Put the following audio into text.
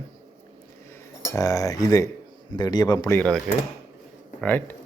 இது இந்த இடியப்பம் புளிகிறதுக்கு. ரைட்.